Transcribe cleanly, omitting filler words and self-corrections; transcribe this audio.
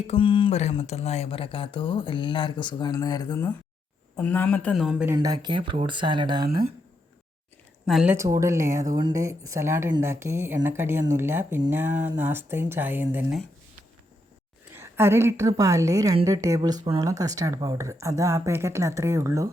അലൈക്കും വറഹ്മത്തുള്ളാഹി വബറകാതുഹു. എല്ലാവർക്കും സുഖമാണെന്ന് കരുതുന്നു. ഒന്നാമത്തെ നോമ്പിനുണ്ടാക്കിയ ഫ്രൂട്ട് സാലഡാണ്. നല്ല ചൂടല്ലേ, അതുകൊണ്ട് സലാഡ് ഉണ്ടാക്കി. എണ്ണക്കടിയൊന്നുമില്ല. പിന്നെ നാസ്തയും ചായയും തന്നെ. 1/2 ലിറ്റർ പാലിൽ 2 ടേബിൾ സ്പൂണോളം കസ്റ്റാർഡ് പൗഡർ, അത് ആ പാക്കറ്റിൽ അത്രയേ ഉള്ളൂ.